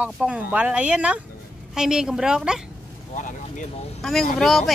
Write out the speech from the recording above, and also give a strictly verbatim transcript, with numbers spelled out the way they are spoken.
កំប៉ុងអំបិលអីណា ហើយមានកម្របដែរ អត់អាហ្នឹងអត់មានបង អត់មានកម្របទេ។